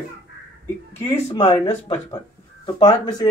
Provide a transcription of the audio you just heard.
21 minus 55, तो 5 में से।